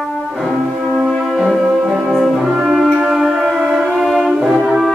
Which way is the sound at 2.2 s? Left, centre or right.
Centre.